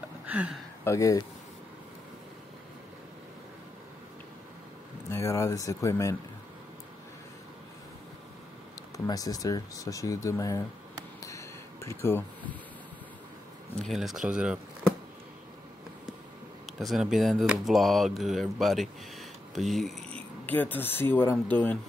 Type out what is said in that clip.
Okay. I got all this equipment for my sister so she could do my hair. Pretty cool. Okay, let's close it up. That's gonna be the end of the vlog, everybody. But you get to see what I'm doing.